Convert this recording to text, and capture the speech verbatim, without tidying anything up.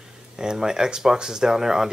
And my Xbox is down there on